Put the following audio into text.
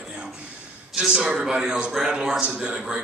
Now. Just so everybody knows, Brad Lawrence has done a great